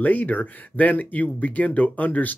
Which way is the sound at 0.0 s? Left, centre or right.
Left.